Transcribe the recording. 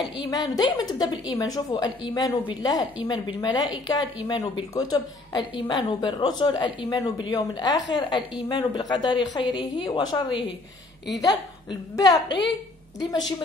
الإيمان دائما تبدأ بالإيمان. شوفوا، الإيمان بالله، الإيمان بالملائكة، الإيمان بالكتب، الإيمان بالرسل، الإيمان باليوم الآخر، الإيمان بالقدر خيره وشره. إذا الباقي دي ماشي.